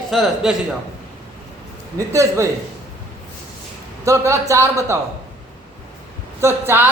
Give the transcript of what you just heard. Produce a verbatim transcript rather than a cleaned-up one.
સરસ, બેસી જાઓ. નિતેશભાઈ, ચલો, પેલા ચાર બતાવો. તો ચાર.